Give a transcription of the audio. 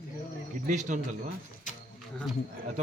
Kidney stones ಅಲ್ವಾ ಅಥವಾ?